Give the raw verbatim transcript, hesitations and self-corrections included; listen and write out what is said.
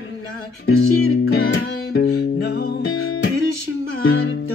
Night, did she decline? No, didn't she mind?